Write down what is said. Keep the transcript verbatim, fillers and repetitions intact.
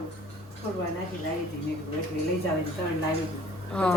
છોડવા નાખી લાવી હતી, મેં કીધું એટલી લઈ જાવ, ત્રણ લાવી હતી. હા.